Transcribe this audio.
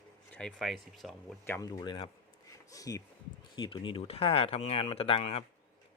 ใช้ไฟ 12 โวลต์จำดูเลยนะครับ คีบตัวนี้ดูถ้าทำงานมันจะดังนะครับ